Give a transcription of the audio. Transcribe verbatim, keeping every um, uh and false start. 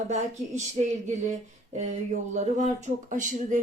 Belki işle ilgili e, yolları var. Çok aşırı